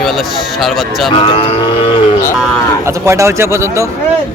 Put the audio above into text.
ষাঁড় বাচ্চা আমরা দেখছি। আচ্ছা, কয়টা হয়েছে পর্যন্ত?